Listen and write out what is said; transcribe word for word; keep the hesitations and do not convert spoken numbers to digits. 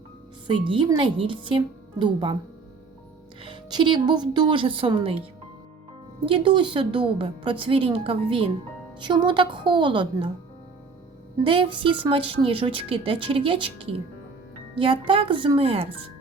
Сидів на гільці дуба. Чирік був дуже сумний. Дідусю дубе, процвірінькав він, чому так холодно? Де всі смачні жучки та черв'ячки? Я так змерз.